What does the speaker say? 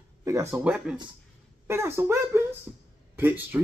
They got some weapons. They got some weapons. Pitt Street.